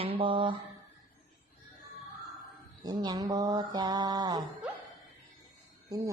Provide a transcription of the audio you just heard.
ยังบ่ เห็นหยังบ่จ้า เห็นห